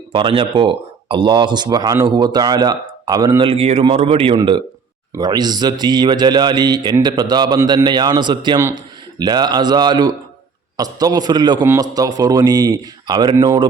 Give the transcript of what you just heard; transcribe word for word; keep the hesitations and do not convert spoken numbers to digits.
പറഞ്ഞപ്പോൾ അള്ളാഹു സുബ്ഹാനഹു വതആല അവന് നൽകിയൊരു മറുപടിയുണ്ട്. വഇസ്സതി വജലാലി, എന്റെ പ്രതാപം തന്നെയാണ് സത്യം. ലാ അസാലു അസ്തഗ്ഫിർ ലഹും അസ്തഗ്ഫറുനി, അവരെന്നോട്.